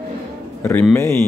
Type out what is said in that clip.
Remain.